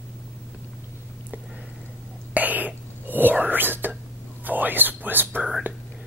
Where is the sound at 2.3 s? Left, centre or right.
Right.